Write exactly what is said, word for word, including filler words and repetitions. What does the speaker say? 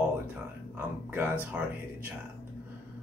All the time. I'm God's hard-headed child.